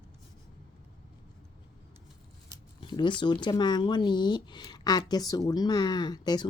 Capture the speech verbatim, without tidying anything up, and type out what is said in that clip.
หรือศูนย์จะมางวดนี้อาจจะศูนย์มาแต่